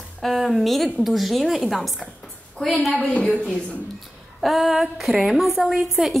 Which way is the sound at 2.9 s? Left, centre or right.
Left.